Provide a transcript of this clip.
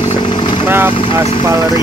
Scrap aspal.